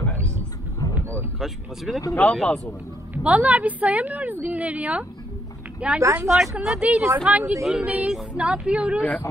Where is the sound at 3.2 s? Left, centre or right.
Right.